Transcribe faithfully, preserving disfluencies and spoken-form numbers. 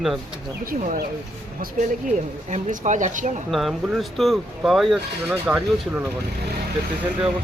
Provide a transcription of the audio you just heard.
না। বলছি, হসপিটালে কি অ্যাম্বুলেন্স পাওয়া যাচ্ছিল না? না, অ্যাম্বুলেন্স তো পাওয়াই যাচ্ছিল না, গাড়িও ছিল না ওখানে। যে পেশেন্টের অবস্থা।